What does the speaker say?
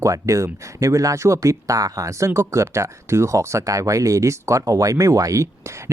กว่าเดิม ในเวลาชั่วพริบตาหานเซิ่งก็เกือบจะถือหอกสกายไวท์เลดิสก็อตเอาไว้ไม่ไหว